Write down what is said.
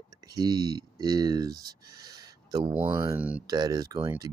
He is the one that is going to